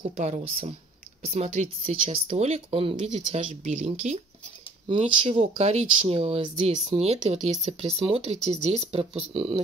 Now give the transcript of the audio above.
Купоросом. Посмотрите сейчас стволик, он, видите, аж беленький. Ничего коричневого здесь нет. И вот если присмотрите, здесь